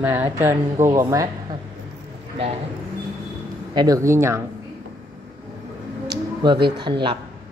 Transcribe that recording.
Mà ở trên Google Maps đã được ghi nhận về việc thành lập.